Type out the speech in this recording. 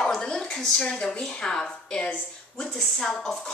Or the little concern that we have is with the sale of.